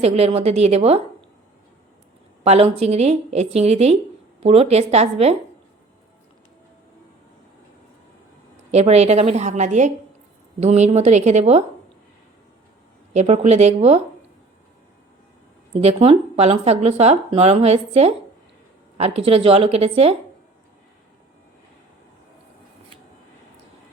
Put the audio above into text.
সেগুলো এর মধ্যে দিয়ে দেব। পালং চিংড়ি, এই চিংড়িতেই পুরো টেস্ট আসবে। এরপরে এটাকে আমি ঢাকনা দিয়ে 2 মিনিট মতো রেখে দেব। এরপর খুলে দেখব। দেখুন পালং শাকগুলো সব নরম হয়ে এসছে আর কিছুটা জলও কেটেছে।